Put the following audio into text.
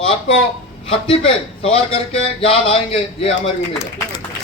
आपको हाथी पे सवार करके यहाँ लाएंगे, ये हमारी उम्मीद है।